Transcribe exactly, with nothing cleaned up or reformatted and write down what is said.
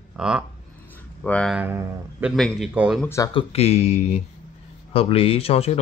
Đó. Và bên mình thì có cái mức giá cực kỳ hợp lý cho chiếc.